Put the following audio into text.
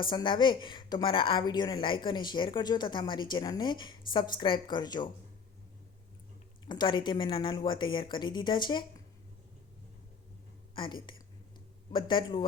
પસંદ આવે તો મારા આ વિડીયોને લાઇક અને શેર કરજો તથા મારી ચેનલને સબસ્ક્રાઈબ કરજો. તો આ રીતે મેં નાના લુવા તૈયાર કરી દીધા છે. આ રીતે બધા જ લુવા.